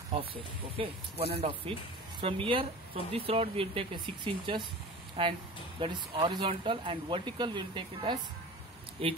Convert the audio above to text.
Offset, okay, 1.5 feet. From here, from this rod we will take a 6 inches, and that is horizontal, and vertical we will take it as 8.